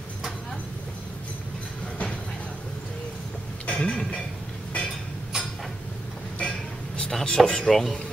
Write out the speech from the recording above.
Starts off strong.